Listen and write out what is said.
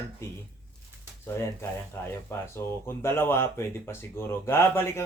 So ayan, kayang-kaya pa. So kung dalawa, pwede pa siguro. Gabalik.